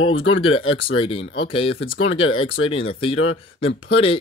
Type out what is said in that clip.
Oh, it's going to get an X rating. Okay, if it's going to get an X rating in the theater, then put it